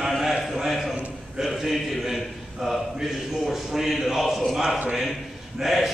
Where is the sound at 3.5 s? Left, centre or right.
Centre.